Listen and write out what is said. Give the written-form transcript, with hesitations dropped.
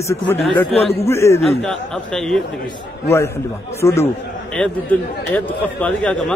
Kuma dhihin, laakiin waa lagugu eedeeyey. Halkaa iyo dhegeyso. Waay xildhibaan, soo dhowow. Eeddu dembi, eeddu qofku adigaaga.